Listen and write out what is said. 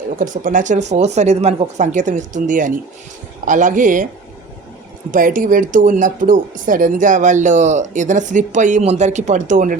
ఒక super natural force అనేది మనకు ఒక సంకేతం ఇస్తుంది అని. అలాగే బయటికి వెళుతూ ఉన్నప్పుడు సడన్గా వాళ్ళు ఏదైనా స్లిప్ అయ్యి ముందరికి పడుతూ ఉండడం.